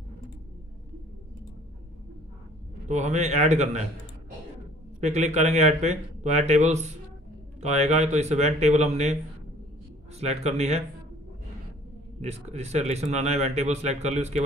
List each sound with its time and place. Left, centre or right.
2.9 s speech: right
5.0 s speech: right
12.2 s speech: right